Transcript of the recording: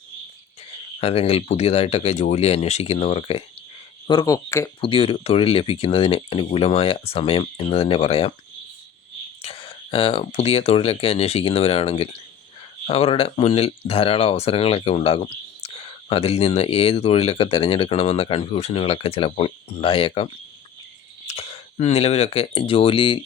അല്ലെങ്കിൽ പുതിയതായിട്ടൊക്കെ ജോലി അന്വേഷിക്കുന്നവർക്ക്, ഇവർക്കൊക്കെ പുതിയൊരു തൊഴിൽ ലഭിക്കുന്നതിന് അനുകൂലമായ സമയം എന്ന് തന്നെ പറയാം. പുതിയ തൊഴിലൊക്കെ അന്വേഷിക്കുന്നവരാണെങ്കിൽ അവരുടെ മുന്നിൽ ധാരാളം അവസരങ്ങളൊക്കെ ഉണ്ടാകും. അതിൽ നിന്ന് ഏത് തൊഴിലൊക്കെ തിരഞ്ഞെടുക്കണമെന്ന കൺഫ്യൂഷനുകളൊക്കെ ചിലപ്പോൾ ഉണ്ടായേക്കാം. നിലവിലൊക്കെ ജോലി.